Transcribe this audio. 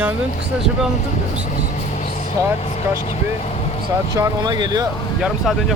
Yangın kısaca bir anlatabilir misiniz? Saat kaç gibi? Saat şu an 10'a geliyor. Yarım saat önce.